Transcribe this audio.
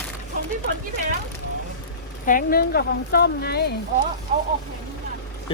ของพี่ฝนกี่แผง แผงหนึ่งกับของส้มไง อ๋อ เอาออกแผงนึงอ่ะ